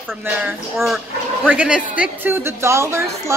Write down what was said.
From there, or we're gonna stick to the dollar.